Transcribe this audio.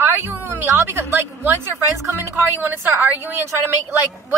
Arguing with me all because, like, once your friends come in the car, you want to start arguing and try to make, like, what?